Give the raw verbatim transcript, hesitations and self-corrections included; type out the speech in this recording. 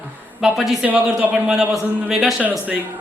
बाप्पाची सेवा करतो आपण मनापासून, वेगळाच क्षण असतो एक.